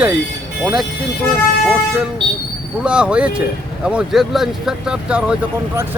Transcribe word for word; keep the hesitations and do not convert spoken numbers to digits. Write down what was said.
অনেক কিন্তু হোস্টেল খোলা হয়েছে এবং যেগুলো ইনস্ট্রাকচার হয়তো কন্ট্রাকশন।